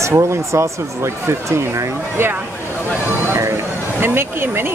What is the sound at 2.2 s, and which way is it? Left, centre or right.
Speech, right.